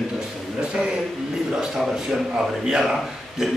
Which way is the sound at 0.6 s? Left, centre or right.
Centre.